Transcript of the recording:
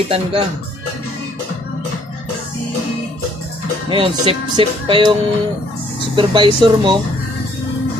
Ka. Ngayon, sip-sip pa yung supervisor mo.